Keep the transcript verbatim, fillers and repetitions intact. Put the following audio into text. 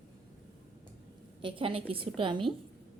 এখানে কিছুটা আমি।